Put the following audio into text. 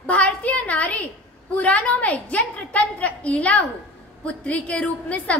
भारतीय नारी पुराणों में यंत्र तंत्र इला हो, पुत्री के रूप में।